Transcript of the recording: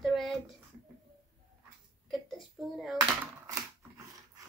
The red. Get the spoon out.